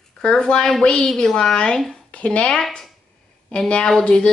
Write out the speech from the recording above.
Curved line, wavy line, connect, and now we'll do